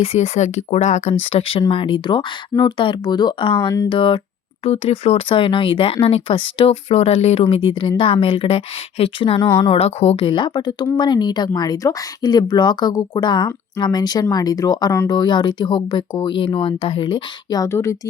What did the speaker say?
Spacious ಆಗಿ ಕೂಡ construction ಮಾಡಿದ್ರು. ನೋಡ್ತಾ ಇರ್ಬೋದು, ಒಂದು 2-3 ಫ್ಲೋರ್ಸ್ ಏನೋ ಇದೆ. ನನಗೆ ಫಸ್ಟ್ ಫ್ಲೋರಲ್ಲಿ ರೂಮ್ ಇದ್ದಿದ್ರಿಂದ ಆ ಮೇಲ್ಗಡೆ ಹೆಚ್ಚು ನಾನು ನೋಡೋಕೆ ಹೋಗಲಿಲ್ಲ. ಬಟ್ ತುಂಬಾ ನೀಟಾಗಿ ಮಾಡಿದರು. ಇಲ್ಲಿ ಬ್ಲಾಕಾಗೂ ಕೂಡ ಮೆನ್ಷನ್ ಮಾಡಿದರು, ಅರೌಂಡು ಯಾವ ರೀತಿ ಹೋಗಬೇಕು ಏನು ಅಂತ ಹೇಳಿ. ಯಾವುದೋ ರೀತಿ.